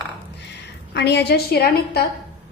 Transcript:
आणि या ज्या शिरा निघतात.